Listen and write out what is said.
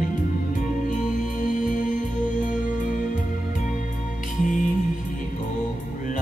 Tình yêu khi hiểu.